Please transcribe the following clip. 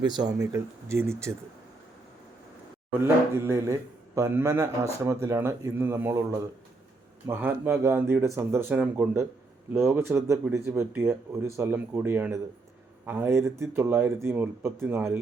സ്വാമികൾ ജനിച്ചത്. കൊല്ലം ജില്ലയിലെ പന്മന ആശ്രമത്തിലാണ് ഇന്ന് നമ്മളുള്ളത്. മഹാത്മാഗാന്ധിയുടെ സന്ദർശനം കൊണ്ട് ലോകശ്രദ്ധ പിടിച്ചു പറ്റിയ ഒരു സ്ഥലം കൂടിയാണിത്. 1934-ൽ.